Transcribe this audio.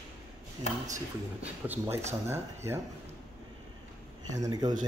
And let's see if we can put some lights on that. Yeah. And then it goes